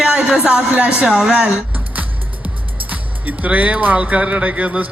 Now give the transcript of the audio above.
It was our pleasure. Well, ഇത്രയും ആൾക്കാരുടെ ഇടയ്ക്ക് ഒന്ന്.